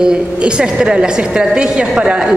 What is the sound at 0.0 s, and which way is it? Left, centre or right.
A woman's voice, centre.